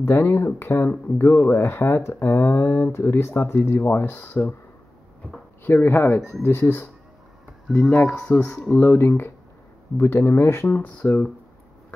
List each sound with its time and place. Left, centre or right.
0.0 s speech: left
5.6 s speech: left
7.7 s speech: centre
8.1 s speech: left
10.7 s speech: left